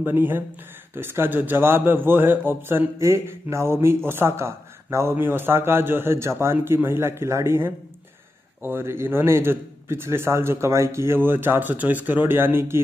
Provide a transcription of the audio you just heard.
बनी है? तो इसका जो जवाब है वो है option A, Naomi Osaka. Naomi Osaka जो है जापान की महिला खिलाड़ी हैं और इन्होंने जो पिछले साल जो कमाई की है वो है 424 करोड़, यानी कि